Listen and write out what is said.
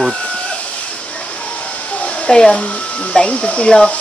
Cây 70 kilo.